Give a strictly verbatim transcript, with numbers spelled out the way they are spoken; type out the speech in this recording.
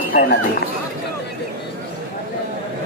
పూర్తయినది.